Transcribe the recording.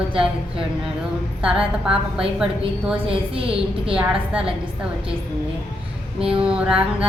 ప్రోత్సహించాడు. తర్వాత పాప భయపడిపోయి తోసేసి ఇంటికి ఏడస్తా లగ్గిస్తా వచ్చేసింది. మేము రాంగా.